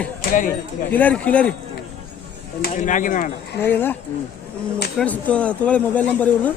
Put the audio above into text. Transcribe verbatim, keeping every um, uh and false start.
ಕಿಲಾರಿ ಕಿಲಾರಿ. ಮ್ಯಾಗಿನ. ಮ್ಯಾಗಿಂದ. ಫ್ರೆಂಡ್ಸ್, ತಗೊಳ್ಳಿ mobile number ಇವ್ರದ್ದು.